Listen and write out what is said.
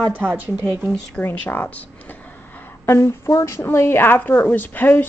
Touch and taking screenshots. Unfortunately, after it was posted,